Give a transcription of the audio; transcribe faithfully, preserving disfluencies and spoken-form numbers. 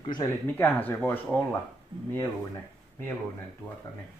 Kyselit, mikähän se voisi olla mieluinen, mieluinen tuota, niin.